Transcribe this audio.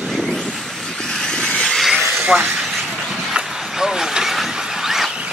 1.